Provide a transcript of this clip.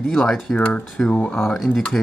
light here to indicate.